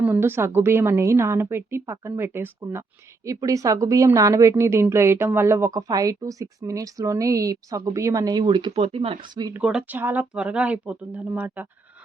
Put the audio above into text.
ముందు సగ్గుబియ్యం అనేవి నానబెట్టి పక్కన పెట్టేసుకున్నా. ఇప్పుడు ఈ సగ్గుబియ్యం నానబెట్టిన దీంట్లో వేయటం వల్ల ఒక 5 to 6 మినిట్స్లోనే ఈ సగ్గుబియ్యం అనేవి ఉడికిపోతే మనకు స్వీట్ కూడా చాలా త్వరగా అయిపోతుంది అనమాట.